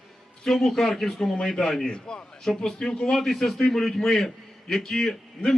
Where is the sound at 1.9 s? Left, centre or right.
Left.